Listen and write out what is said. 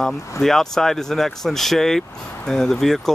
The outside is in excellent shape, and the vehicle